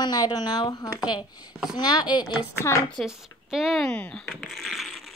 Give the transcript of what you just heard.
I don't know. Okay, so now it is time to spin.